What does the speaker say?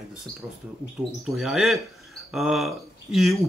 Da se prosto u to jaje. I u